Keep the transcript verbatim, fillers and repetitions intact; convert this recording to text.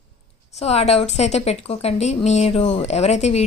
So ఆ doubts అయితే పెట్టుకోకండి. మీరు ఎవరైతే.